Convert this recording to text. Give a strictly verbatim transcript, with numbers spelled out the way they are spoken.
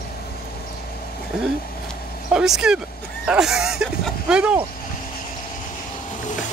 Ah, miskin. Mais non.